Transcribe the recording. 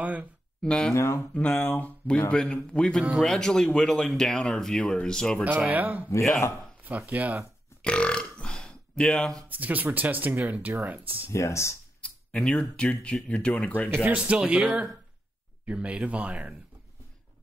No. No. We've been gradually whittling down our viewers over time. Oh, yeah? Yeah. Fuck yeah. Yeah. It's because we're testing their endurance. Yes. And you're doing a great job. If you're still here, you're made of iron.